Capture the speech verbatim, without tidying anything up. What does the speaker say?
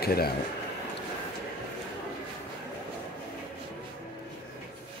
It out.